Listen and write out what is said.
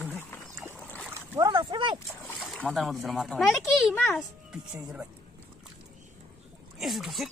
বড় মাছ রে ভাই। মাথার মধ্যে ধরো, মাথা। মানে কি মাছ? বিগ সাইজের ভাই। এসে।